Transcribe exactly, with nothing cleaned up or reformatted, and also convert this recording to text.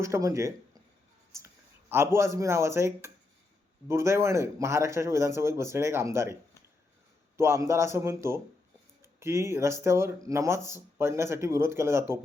गोष्ट म्हणजे अबू आझमी नावाचा एक दुर्दैवाने महाराष्ट्राच्या विधानसभेत बसलेला एक आमदार आहे. तो आमदार असं म्हणतो की रस्त्यावर नमाज पडण्यासाठी विरोध केला जातो.